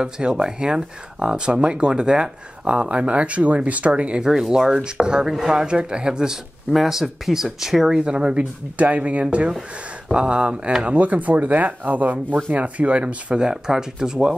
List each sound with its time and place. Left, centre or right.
0.0 s speech: centre
8.0 s speech: centre
13.4 s speech: centre